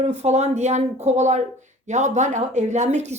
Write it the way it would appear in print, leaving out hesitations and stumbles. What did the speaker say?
Falan diyen kovalar, ya ben evlenmek